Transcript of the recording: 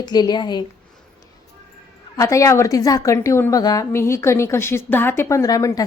घेतलेली आहे. आता यावरती झाकण ठेवून बघा, मी ही कणिक अशी 10 ते 15 मिनिटात.